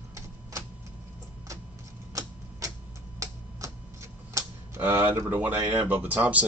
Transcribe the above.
Number to 199, Bubba Thompson.